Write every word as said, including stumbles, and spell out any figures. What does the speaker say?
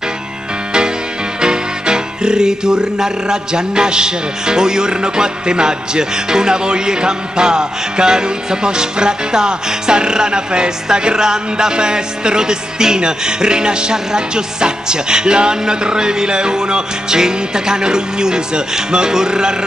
Ritorna a a nascere, o giorno quattro maggio, con una voglia campà, che non si può sfrattà. Sarà una festa, grande festa, rodestina, rinasce a Raggio Saccia, l'anno tremilauno, cento cane rugnose, ma corre.